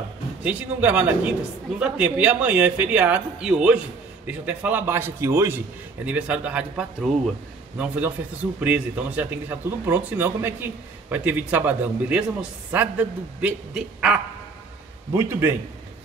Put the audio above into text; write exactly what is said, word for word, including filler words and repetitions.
Se a gente não gravar na quinta, não dá tempo. E amanhã é feriado. E hoje, deixa eu até falar baixo aqui, hoje é aniversário da Rádio Patroa. Nós vamos fazer uma festa surpresa, então nós já tem que deixar tudo pronto, senão como é que vai ter vídeo sabadão, beleza, moçada do B D A? Muito bem.